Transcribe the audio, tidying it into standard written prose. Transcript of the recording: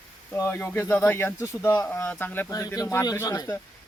योगेश दादा यांचं सुद्धा चांगल्या पद्धतीनं मार्गदर्शन त्यांचं योगदान आहे. असतं.